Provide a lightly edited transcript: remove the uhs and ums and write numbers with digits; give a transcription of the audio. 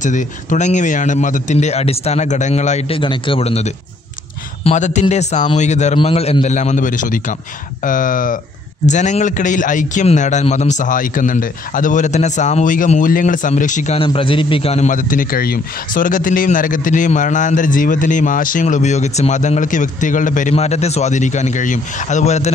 തുടങ്ങിയവയാണ് മതത്തിൻ്റെ അടിസ്ഥാന ഘടകങ്ങളായിട്ട് ഗണിക്കപ്പെടുന്നത്. മതത്തിൻ്റെ സാമൂഹിക ധർമ്മങ്ങൾ എന്തെല്ലാമെന്ന് പരിശോധിക്കാം. ജനങ്ങൾക്കിടയിൽ ഐക്യം നേടാൻ മതം സഹായിക്കുന്നുണ്ട്. അതുപോലെ തന്നെ സാമൂഹിക മൂല്യങ്ങൾ സംരക്ഷിക്കാനും പ്രചരിപ്പിക്കാനും മതത്തിന് കഴിയും. സ്വർഗത്തിൻ്റെയും നരകത്തിൻ്റെയും മരണാനന്തര ജീവിതത്തിൻ്റെയും ആശയങ്ങൾ ഉപയോഗിച്ച് മതങ്ങൾക്ക് വ്യക്തികളുടെ പെരുമാറ്റത്തെ സ്വാധീനിക്കാൻ കഴിയും. അതുപോലെ തന്നെ.